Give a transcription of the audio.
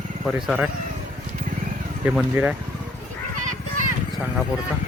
परिसर आहे. हे मंदिर आहे सांगापूरचं.